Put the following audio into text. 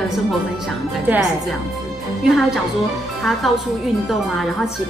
生活分享，感觉是这样子。因为他讲说他到处运动啊，然后骑。